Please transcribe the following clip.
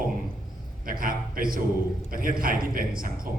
ม นะครับไปสู่ประเทศไทยที่เป็นสังคม